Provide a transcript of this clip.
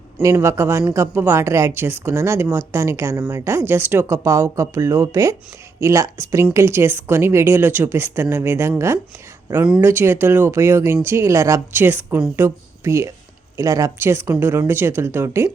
నేను ఒక 1 cup water add చేసుకున్నాను, అది మొత్తానికి అనమాట. జస్ట్ ఒక పావు కప్పు లోపే ఇలా స్ప్రింకిల్ చేసుకొని వీడియోలో చూపిస్తున్న విధంగా రెండు చేతులు ఉపయోగించి ఇలా రబ్ చేసుకుంటూ రెండు చేతులతోటి.